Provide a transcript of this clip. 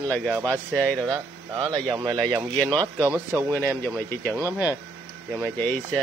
Là G3C rồi đó. Đó là dòng này là dòng Genos Komatsu anh em, dòng này chạy chuẩn lắm ha. Dòng này chạy IC.